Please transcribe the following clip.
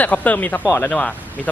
แต่คอปเตอร์มีสปอร์ตแล้วนี่หว่ามี